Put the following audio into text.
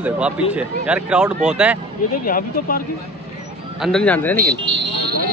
देखो आप पीछे यार क्राउड बहुत है। ये देख यहाँ भी तो पार्किंग अंदर नहीं जाने देना लेकिन।